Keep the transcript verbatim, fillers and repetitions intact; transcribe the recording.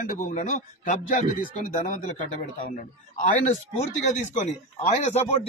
భూములను కబ్జాకు తీసుకొని ధనవంతులు కట్టబెడతా ఉన్నాడు. ఆయన స్ఫూర్తిగా తీసుకొని ఆయన సపోర్ట్.